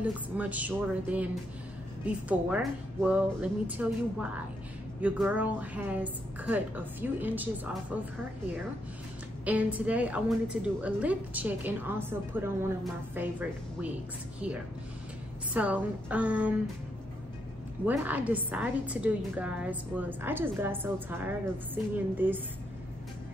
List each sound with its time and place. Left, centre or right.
0.0 s a woman's voice: centre
9.4 s a woman's voice: centre
15.5 s a woman's voice: centre
17.8 s a woman's voice: centre